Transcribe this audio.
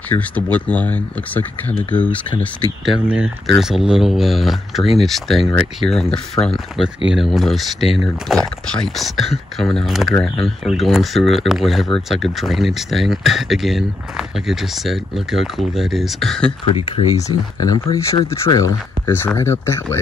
Here's the wood line. Looks like it kind of goes kind of steep down there. There's a little drainage thing right here on the front with, you know, one of those standard black pipes coming out of the ground or going through it or whatever. It's like a drainage thing. Again, like I just said, look how cool that is. Pretty crazy. And I'm pretty sure the trail is right up that way.